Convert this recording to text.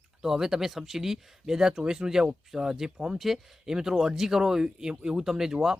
તો હવે તમે સબસિડી 2024નું જે ફોર્મ છે એ મિત્રો અરજી કરો એવું તમને જોવા.